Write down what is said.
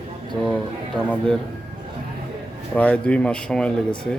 তো এটা আমাদের প্রায় 2 মাস সময় লেগেছে।